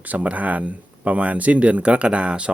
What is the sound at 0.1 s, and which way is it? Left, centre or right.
Speech, right.